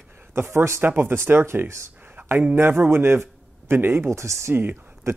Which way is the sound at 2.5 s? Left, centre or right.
Right.